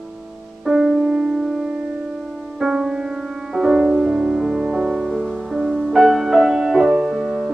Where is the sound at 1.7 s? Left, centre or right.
Right.